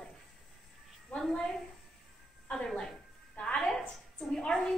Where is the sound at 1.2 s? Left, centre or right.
Centre.